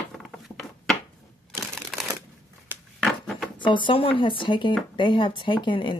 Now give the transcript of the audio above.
So someone has taken, they have taken an